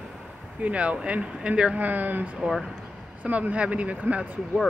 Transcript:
you know, in their homes, or some of them haven't even come out to work.